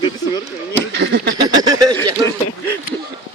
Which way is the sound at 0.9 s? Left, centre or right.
Right.